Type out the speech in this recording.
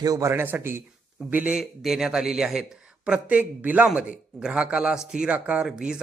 ठेव भरण्यासाठी बिले देण्यात आलेली आहेत. प्रत्येक बिलामध्ये ग्राहकाला स्थिर आकार, वीज.